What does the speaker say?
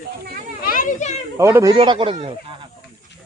ওটা ভিডিওটা করে দিতে হবে।